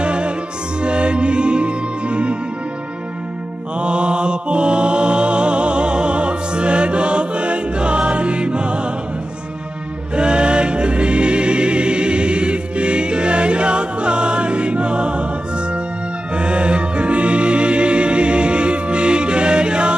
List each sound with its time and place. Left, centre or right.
0.0 s music: right
3.7 s mantra: right
10.1 s music: right